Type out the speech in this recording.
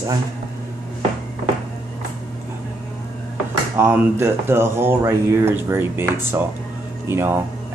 The hole right here is very big, so you know.